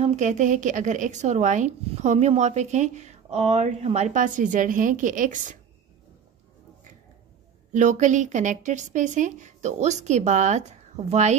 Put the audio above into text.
हम कहते हैं कि अगर x और y homeomorphic हैं और हमारे पास रिजल्ट है कि x locally connected space है, तो उसके बाद y